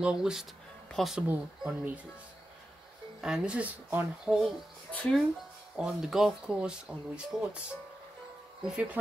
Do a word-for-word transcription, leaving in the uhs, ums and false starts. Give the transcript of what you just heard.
Lowest possible on meters. And this is on hole two on the golf course on Wii Sports. And if you're playing